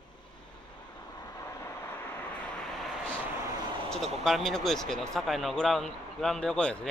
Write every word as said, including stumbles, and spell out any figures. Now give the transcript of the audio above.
ちょっとここから見にくいですけど、堺のグラウングラウンド横ですね。